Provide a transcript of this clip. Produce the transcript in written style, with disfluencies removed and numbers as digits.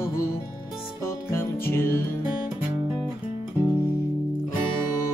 Spotkam cię.